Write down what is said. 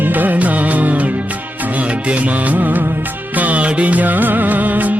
നാൾ ആദ്യമായി പാടി ഞാൻ.